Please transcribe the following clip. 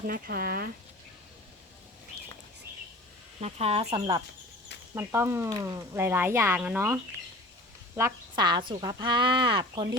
นะคะ สำหรับ มันต้อง หลาย ๆ อย่างอะเนาะ รักษาสุขภาพคนที่